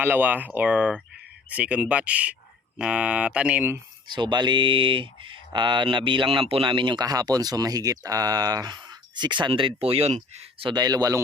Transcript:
Pangalawa or second batch na tanim. So bali nabilang lang po namin yung kahapon. So mahigit 600 po yun. So dahil walong